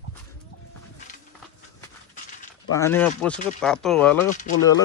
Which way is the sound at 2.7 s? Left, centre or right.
Centre.